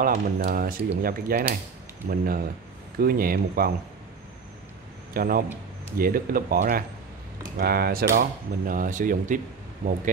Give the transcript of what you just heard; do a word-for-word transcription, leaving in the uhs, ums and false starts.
Là mình uh, sử dụng dao cắt giấy này, mình uh, cưa nhẹ một vòng cho nó dễ đứt cái lớp vỏ ra, và sau đó mình uh, sử dụng tiếp một cái.